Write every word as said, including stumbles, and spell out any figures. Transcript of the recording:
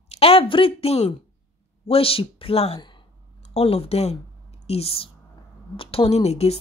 Everything wey she plan, all of them is turning against.